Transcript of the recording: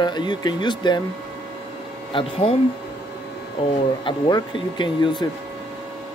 You can use them at home or at work. You can use it.